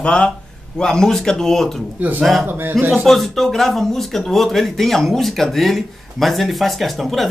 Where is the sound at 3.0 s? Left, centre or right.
Centre.